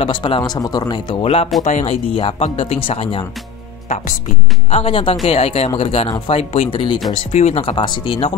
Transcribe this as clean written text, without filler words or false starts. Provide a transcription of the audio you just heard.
Labas pa lamang sa motor na ito, wala po tayong idea pagdating sa kanyang top speed. Ang kanyang tangke ay kaya magarga ng 5.3 liters fuel ng capacity na kung